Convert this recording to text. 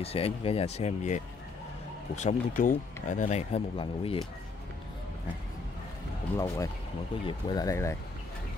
Chia sẻ cho cả nhà xem về cuộc sống của chú ở nơi này hết một lần rồi quý vị. Cũng lâu rồi mới có dịp quay lại đây này.